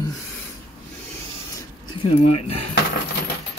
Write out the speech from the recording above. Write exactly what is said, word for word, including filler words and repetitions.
I think I might.